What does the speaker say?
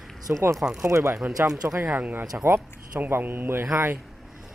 Xuống còn khoảng 0,7% cho khách hàng trả góp trong vòng 12.